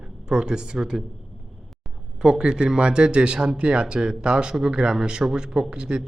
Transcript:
প্রতিশ্রুতি। প্রকৃতির মাঝে যে শান্তি আছে তা শুধু গ্রামের সবুজ প্রকৃতি।